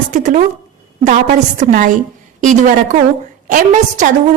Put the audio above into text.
పరిస్థితులు దాపరిస్తున్నాయి. ఇదివరకు ఎంఎస్ చదువులు.